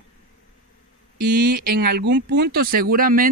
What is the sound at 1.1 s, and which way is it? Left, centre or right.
Speech, right.